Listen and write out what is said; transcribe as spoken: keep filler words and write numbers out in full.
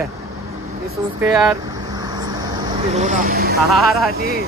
ये सोचते यार कि रोना आ रहा नहीं।